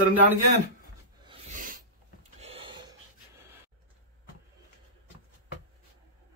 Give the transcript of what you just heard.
Set them down again.